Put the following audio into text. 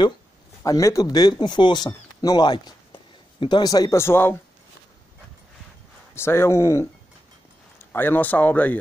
Aí meta o dedo com força no like. Então é isso aí, pessoal. Isso aí é um... Aí a nossa obra aí.